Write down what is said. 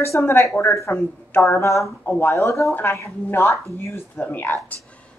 There's some that I ordered from Dharma a while ago, and I have not used them yet.